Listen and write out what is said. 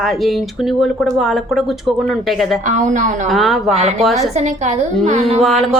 వేయించుకునే వాళ్ళు కూడా వాళ్ళకు కూడా గుచ్చుకోకుండా ఉంటాయి కదా. అవునవును. వాళ్ళ కోసం అనే కాదు, వాళ్ళ.